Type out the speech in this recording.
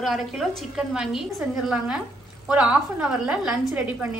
ஒரு அரை kilo chicken வாங்கி செஞ்சிடலாங்க. ஒரு ஆஃப் அன் ஹவரில் லஞ்ச் ரெடி பண்ணி.